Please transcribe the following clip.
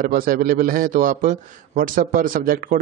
पास available हैं, तो आप व्हाट्सएप पर सब्जेक्ट कोड।